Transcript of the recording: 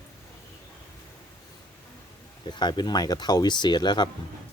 คล้ายๆเป็นไม้กระเทาวิเศษแล้วครับ